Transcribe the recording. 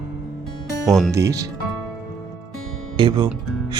মন্দির এবং।